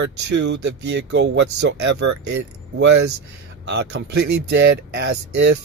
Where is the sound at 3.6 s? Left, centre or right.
Right.